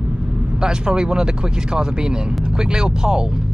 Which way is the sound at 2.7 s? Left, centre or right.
Centre.